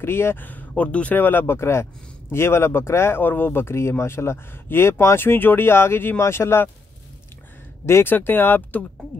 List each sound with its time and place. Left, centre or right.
0.0 s speech: left
7.8 s speech: left